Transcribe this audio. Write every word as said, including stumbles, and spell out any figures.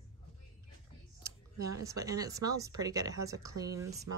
That is what, and it smells pretty good. It has a clean smell.